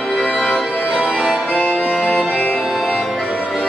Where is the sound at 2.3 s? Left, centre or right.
Left.